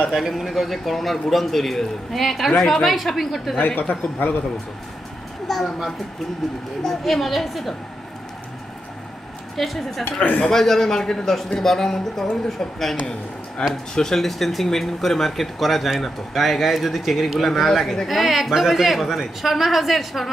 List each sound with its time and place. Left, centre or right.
0.1 s speech: centre
3.5 s a man's voice: left
5.5 s speech: centre
6.8 s speech: centre
9.6 s speech: centre